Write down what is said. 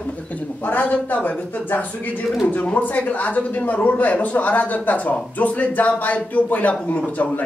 अराजकता भएपछि त जहाँसुकै जे पनि हुन्छ। मोटरसाइकल आजको दिनमा रोडमा हेर्नुहोस् न, अराजकता छ, जसले जहाँ पाए त्यो पहिला पुग्नुपर्छ उसलाई।